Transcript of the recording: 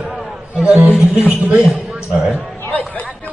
I got to introduce the band. All right.